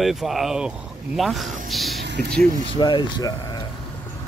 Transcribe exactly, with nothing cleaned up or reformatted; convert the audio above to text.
Auch nachts beziehungsweise.